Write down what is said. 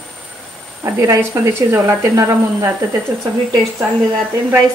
आधी राईसमध्ये शिजवला ते नरम होऊन जातं, त्याच्यात सगळी टेस्ट चालली जाते आणि राईस.